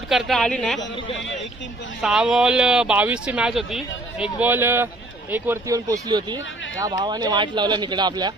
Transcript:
करता आली नाही. 6 बॉल 22ची मॅच होती. एक बॉल एक वरती येऊन पोचली होती. या भावाने वाट लावला इकडं आपल्या.